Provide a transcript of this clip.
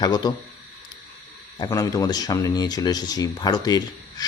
স্বাগত। এখন আমি তোমাদের সামনে নিয়ে চলে এসেছি ভারতের।